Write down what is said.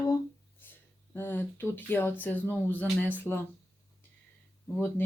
Тут я оце знову занесла водний.